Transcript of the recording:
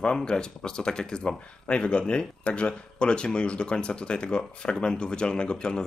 Wam, grajcie po prostu tak, jak jest Wam najwygodniej. Także polecimy już do końca tutaj tego fragmentu wydzielonego.